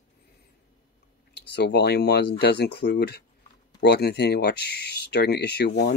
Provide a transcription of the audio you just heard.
So Volume 1 does include Warlock and Infinity Watch starting at issue 1.